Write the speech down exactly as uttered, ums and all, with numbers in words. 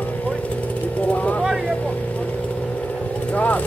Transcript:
I polako. Gas.